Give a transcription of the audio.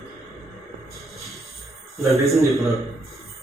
దాని రీజన్ చెప్పు నాకు.